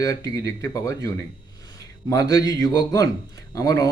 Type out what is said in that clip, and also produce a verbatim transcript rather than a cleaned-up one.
আর টিকি দেখতে পাওয়ার জো নেই। মাদ্রাজি যুবকগণ আমার।